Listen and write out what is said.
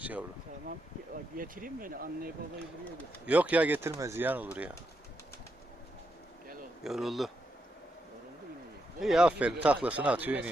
Yavru. Tamam. Getireyim beni. Anneyi babayı buraya getir. Yok ya, getirme, ziyan olur ya. Gel oğlum. Yoruldu. Yoruldu yine. İyi, aferin, taklasını atıyor, iniyor.